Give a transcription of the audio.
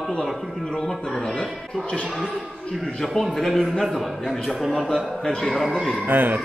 Olarak Türk ürünleri olmakla beraber çok çeşitlilik. Çünkü Japon helal ürünler de var. Yani Japonlarda her şey haram demeyelim. Evet.